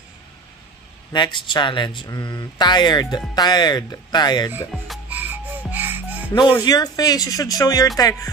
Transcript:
Next challenge. Tired, tired, tired. No, your face. You should show your tired.